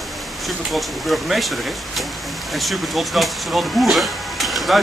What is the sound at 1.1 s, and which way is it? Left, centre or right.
Speech, centre.